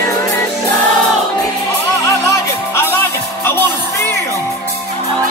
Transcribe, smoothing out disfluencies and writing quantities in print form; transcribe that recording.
Oh, I like it. I like it. I want to feel.